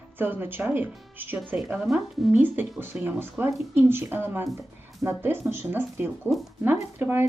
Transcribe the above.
Це означає, що цей елемент містить у своєму складі інші елементи. Натиснувши на стрілку, нам відкривається